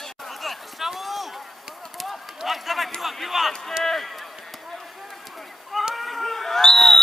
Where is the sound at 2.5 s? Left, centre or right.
Centre.